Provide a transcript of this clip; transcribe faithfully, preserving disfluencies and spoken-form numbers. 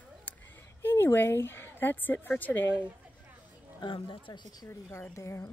Anyway, that's it for today. Um, that's our security guard there.